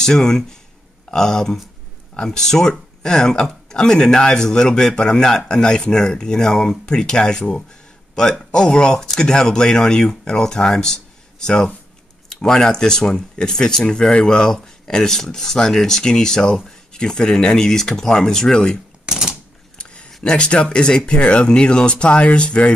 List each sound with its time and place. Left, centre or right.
0.0 s speech: centre
19.0 s typewriter: centre
19.8 s a sound: left
20.2 s speech: left